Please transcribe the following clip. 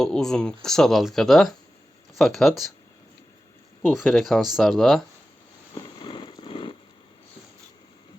Uzun kısa dalgada, fakat bu frekanslarda.